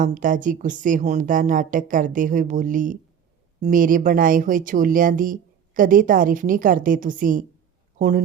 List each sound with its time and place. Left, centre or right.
0.0 s speech: right